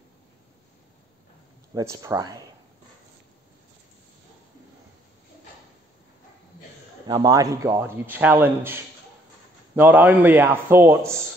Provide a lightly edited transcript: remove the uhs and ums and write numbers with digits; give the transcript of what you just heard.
Let's pray. Our mighty God, you challenge not only our thoughts